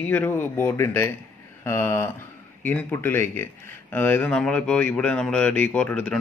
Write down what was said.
ഈ ഒരു ബോർഡിന്റെ ഇൻപുട്ടിലേക്ക്, അതായത് നമ്മളിപ്പോൾ ഇവിടെ നമ്മുടെ ഡീകോഡർ എടുത്തിട്ടുണ്ട്.